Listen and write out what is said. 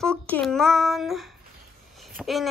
Pokémon.